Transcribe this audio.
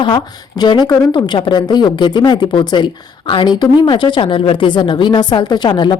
पहा, जेणेकरून तुमच्यापर्यंत योग्य ती माहिती पोहोचेल. आणि तुम्ही माझ्या चॅनलवरती जर नवीन असाल तर चॅनलला